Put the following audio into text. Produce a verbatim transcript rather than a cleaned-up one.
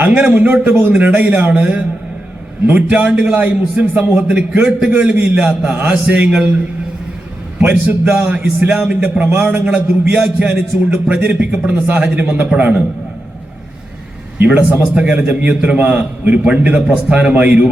അങ്ങനെ മുന്നോട്ട് പോകുന്നതിനിടയിലാണ് നൂറ്റാണ്ടുകളായി മുസ്ലിം സമൂഹത്തിന് കേട്ടുകേൾവിയില്ലാത്ത ആശയങ്ങൾ പരിശുദ്ധ ഇസ്ലാമിന്റെ പ്രമാണങ്ങളെ ദുർവ്യാഖ്യാനിച്ചുകൊണ്ട് പ്രചരിപ്പിക്കപ്പെടുന്ന സാഹചര്യം വന്നപ്പോഴാണ് ഇവിടെ സമസ്ത കേരള ജംഇയ്യത്തുലമ ഒരു പണ്ഡിത പ്രസ്ഥാനമായി രൂപ.